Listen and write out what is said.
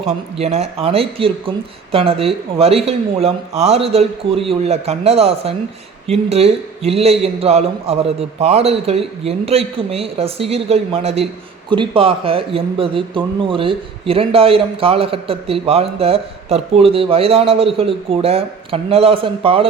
என அனைத்திற்கும் தனது வரிகள் மூலம் ஆறுதல் கூறியுள்ள கண்ணதாசன் இன்று இல்லை என்றாலும் அவரது பாடல்கள் என்றைக்குமே ரசிகர்கள் மனதில், குறிப்பாக 80, 90, 2000 காலகட்டத்தில் வாழ்ந்த தற்பொழுது வயதானவர்களுக்கு கூட கண்ணதாசன் பாடல்.